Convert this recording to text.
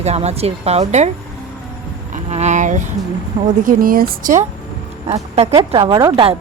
ঘামাচির powder, আর ওদিকে নিয়ে এসছে এক প্যাকেট আবারও।